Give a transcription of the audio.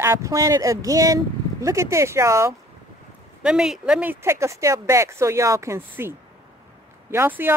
I planted again. Look at this, y'all. Let me take a step back so y'all can see. Y'all see all